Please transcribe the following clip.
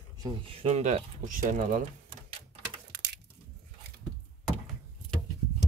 Şimdi şunun da uçlarını alalım.